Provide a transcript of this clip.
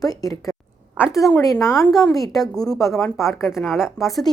இருக்குது. அடுத்தது உங்களுடைய 4ஆம் வீட்டை குரு பகவான் பார்க்கறதுனால வசதி